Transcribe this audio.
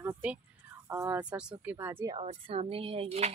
यहाँ पे और सरसों की भाजी, और सामने है ये।